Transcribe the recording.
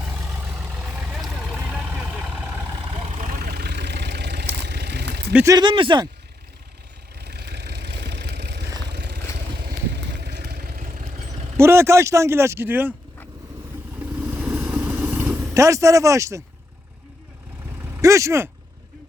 Bitirdin mi sen? Buraya kaç tank ilaç gidiyor? Ters tarafa açtın. 3 mü?